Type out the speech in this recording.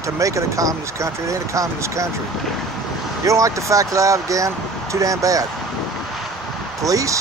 To make it a communist country. It ain't a communist country. You don't like the fact that I have a gun? Too damn bad. Police?